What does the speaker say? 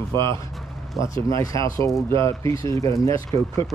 Lots of nice household pieces. We've got a Nesco cooker.